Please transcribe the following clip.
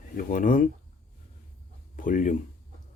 요거는 볼륨.